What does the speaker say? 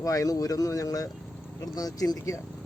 വായിന്ന് ഊരൊന്ന് ഞങ്ങൾ കിടന്ന് ചിന്തിക്കുക.